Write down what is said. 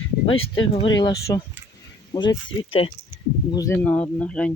Бачите, говорила, що вже цвіте бузина одна, глянь.